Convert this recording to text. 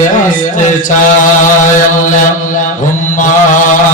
আসতে চায়। আল্লাহুম্মা।